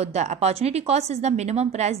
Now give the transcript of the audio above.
The opportunity cost is the minimum price.